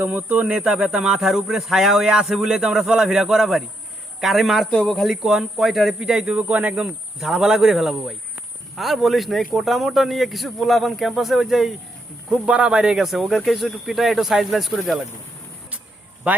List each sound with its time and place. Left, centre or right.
0.0 s speech: right
0.6 s speech: centre
5.1 s speech: centre
5.9 s speech: centre
7.3 s speech: centre